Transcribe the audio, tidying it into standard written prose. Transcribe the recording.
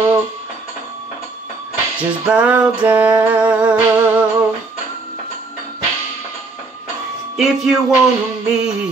Just bow down. If you want me.